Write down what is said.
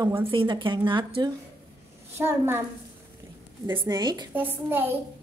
One thing that cannot do. Sure, Mom. The snake. The snake.